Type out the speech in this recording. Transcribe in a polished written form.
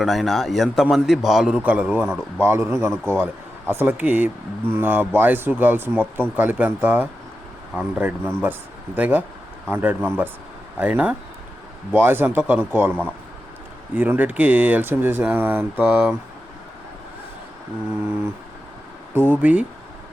అయినా ఎంతమంది బాలురు కలరు అన్నాడు. బాలురును కనుక్కోవాలి. అసలుకి బాయ్స్ గర్ల్స్ మొత్తం కలిపి ఎంత? 100 మెంబర్స్ అంతేగా. 100 మెంబర్స్ అయినా బాయ్స్ ఎంతో కనుక్కోవాలి మనం. ఈ రెండింటికి ఎల్సిఎం చేసి ఎంత? 2B.